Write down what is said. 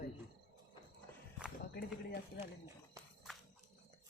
इकडे तिकडे जास्त झाले नाही.